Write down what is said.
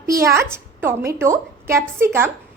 পেঁয়াজ, tomato, capsicum.